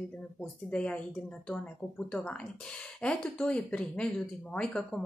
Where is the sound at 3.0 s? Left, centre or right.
Centre.